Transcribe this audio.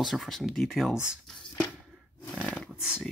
For some details. Let's see.